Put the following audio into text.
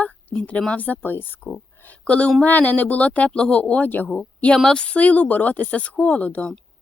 Він тримав записку. Коли у мене не було теплого одягу, я мав силу боротися з холодом.